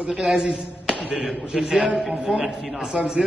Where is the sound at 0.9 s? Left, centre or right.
Right.